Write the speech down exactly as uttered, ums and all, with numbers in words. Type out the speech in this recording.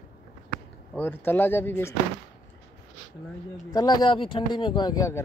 और तलाजा भी बेचते हैं? तलाजा भी। तलाजा अभी ठंडी में क्या करें।